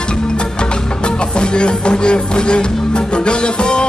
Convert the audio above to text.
Afonye, fonye, fonye, το νιώθω.